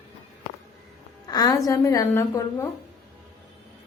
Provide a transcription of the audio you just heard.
আজ আমি রান্না করব।